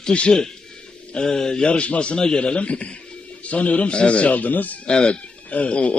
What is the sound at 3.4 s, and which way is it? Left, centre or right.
Speech, left.